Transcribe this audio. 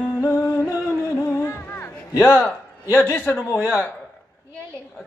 ཡ་ཡ་འགྲིག་སོང་ནུ་མོ་ཡ། ཡ་ལེ།